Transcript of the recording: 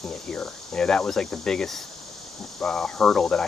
It here. You know, that was like the biggest hurdle that I